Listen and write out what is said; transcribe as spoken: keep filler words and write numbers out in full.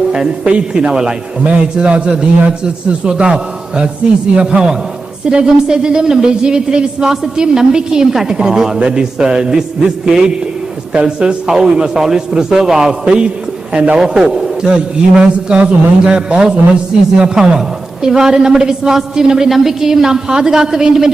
And faith in our life. 我们也知道这灵儿这次说到呃信心和盼望。 சிறகும் செதிலும் நம்முடைய ஜீவியத்திலே விசுவாசத்தையும் நம்பிக்கையும் காட்டுகிறது. Uh, that is, uh, this, this gate tells us how we must always preserve our faith and our hope. 这鱼门是告诉我们应该保守我们信心和盼望。 இவ்வாறு நம்முடைய விசுவாசத்தையும் நம்முடைய நம்பிக்கையும் நாம் பாதுகாக்க வேண்டும் என்று.